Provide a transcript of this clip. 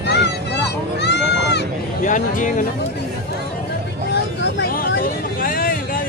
Yan, Jing, ano?